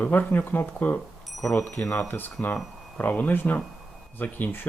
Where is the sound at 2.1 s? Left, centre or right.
Left.